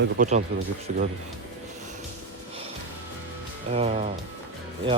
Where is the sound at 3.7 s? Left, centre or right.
Centre.